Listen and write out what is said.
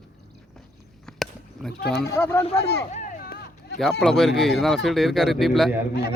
Next one கேப்பில் போயிருக்கு. இருந்தாலும் ஃபீல்டு இருக்காரு டீப்பில்.